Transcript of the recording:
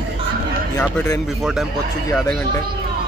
यहाँ पे train before time पहुँच चुकी है आधे घंटे।